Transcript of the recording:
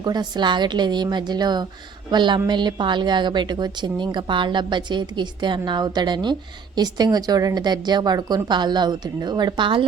కూడా అసలు ఆగట్లేదు. ఈ మధ్యలో వాళ్ళ అమ్మ వెళ్ళి పాలు కాగబెట్టుకొచ్చింది. ఇంకా పాల డబ్బా చేతికి ఇస్తే అన్న ఆగుతాడని ఇస్తే ఇంకా చూడండి దర్జాగా పడుకొని పాలు తాగుతుండు. వాడు పాలు.